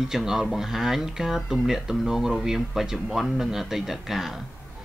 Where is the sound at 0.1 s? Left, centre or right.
Centre.